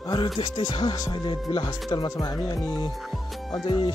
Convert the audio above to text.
अरू त्यस्तै छ। अहिले यति बेला हस्पिटलमा छौँ हामी। अनि अझै।